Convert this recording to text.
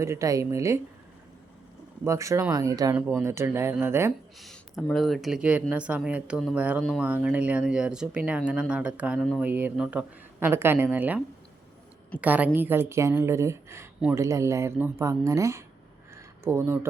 ഒരു ടൈമിൽ ഭക്ഷണം വാങ്ങിയിട്ടാണ് പോന്നിട്ടുണ്ടായിരുന്നത്. നമ്മൾ വീട്ടിലേക്ക് വരുന്ന സമയത്തൊന്നും വേറൊന്നും വാങ്ങണില്ല എന്ന് വിചാരിച്ചു. പിന്നെ അങ്ങനെ നടക്കാനൊന്നും വയ്യായിരുന്നു കേട്ടോ. നടക്കാനെന്നല്ല, കറങ്ങി കളിക്കാനുള്ളൊരു മൂഡിലല്ലായിരുന്നു. അപ്പോൾ അങ്ങനെ പോന്നു കേട്ടോ.